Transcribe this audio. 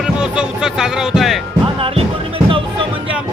महोत्सव उत्सव साजरा होत आहे. हा नारळी पौर्णिमेचा उत्सव म्हणजे.